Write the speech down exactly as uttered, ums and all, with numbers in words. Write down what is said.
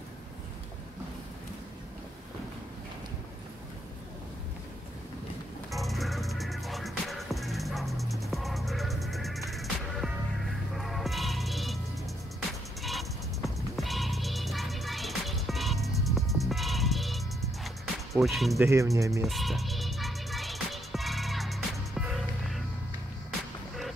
Очень древнее место.